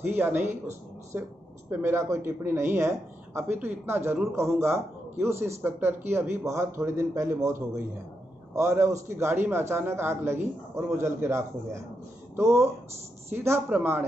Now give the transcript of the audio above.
थी या नहीं, उस पर मेरा कोई टिप्पणी नहीं है। अपितु इतना ज़रूर कहूँगा कि उस इंस्पेक्टर की अभी बहुत थोड़े दिन पहले मौत हो गई है और उसकी गाड़ी में अचानक आग लगी और वो जल के राख हो गया। तो सीधा प्रमाण।